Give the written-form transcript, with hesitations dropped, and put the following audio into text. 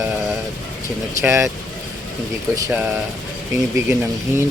Chinachat, hindi ko siya binibigyan ng hint.